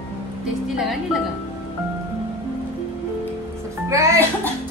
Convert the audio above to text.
Tasty लगा, नहीं लगा? Subscribe.